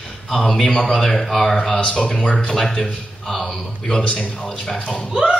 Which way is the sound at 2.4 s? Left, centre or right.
Centre.